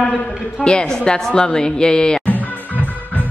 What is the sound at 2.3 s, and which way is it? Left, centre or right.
Music, left.